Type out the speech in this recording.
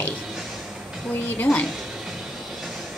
What are you doing?